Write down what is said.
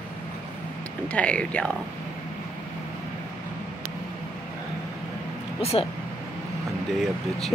I'm tired, y'all. What's up? Andea bitches.